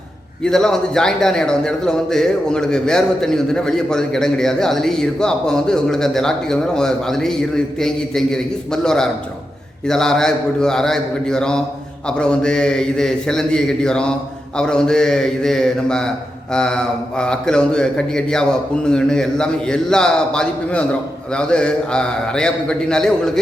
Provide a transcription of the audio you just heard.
இதெல்லாம் வந்து ஜாயிண்டான இடம். அந்த இடத்துல வந்து உங்களுக்கு வேர்வை தண்ணி வந்துன்னா வெளியே போகிறதுக்கு இடம் கிடையாது, அதுலேயும் இருக்கும். அப்போ வந்து உங்களுக்கு அந்த லாக்டிக் அமிலம் அதுலேயும் இருந்து தேங்கி தேங்கி தேங்கி ஸ்மெல் வர ஆரம்பிச்சிடும். இதெல்லாம் அராய்ப்பு கட்டி வரும். அப்புறம் வந்து இது செலந்தியை கட்டி வரும். அப்புறம் வந்து இது நம்ம அக்கில் வந்து கட்டி கட்டியாக புண்ணுங்கன்னு எல்லாமே எல்லா பாதிப்புமே வந்துடும். அதாவது அரையாப்பு கட்டினாலே உங்களுக்கு.